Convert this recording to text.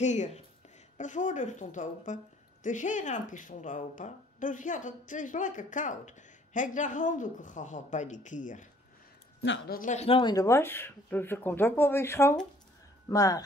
Hier. Maar de voordeur stond open. De wc-raampje stond open. Dus ja, dat is lekker koud. Heb ik daar handdoeken gehad bij die kier. Nou, dat ligt nou in de was. Dus dat komt ook wel weer schoon. Maar.